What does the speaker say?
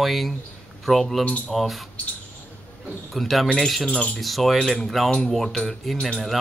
Problem of contamination of the soil and groundwater in and around.